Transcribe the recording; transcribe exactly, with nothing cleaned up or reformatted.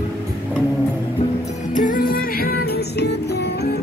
Dengan halusnya.